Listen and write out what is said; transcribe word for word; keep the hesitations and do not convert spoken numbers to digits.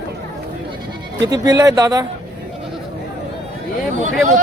किती पिल्लं आहेत दादा? हे मोकळे.